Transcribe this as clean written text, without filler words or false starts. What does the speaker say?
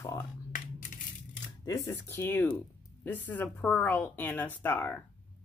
Fault. This is cute. This is a pearl and a star.